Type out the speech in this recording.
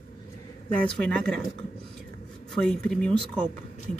Isaías foi na gráfica. Foi imprimir uns copos. Tem